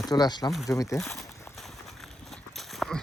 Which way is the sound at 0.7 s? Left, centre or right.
Left.